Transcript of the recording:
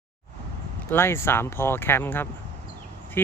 ไร่สามพอแคมป์ครับ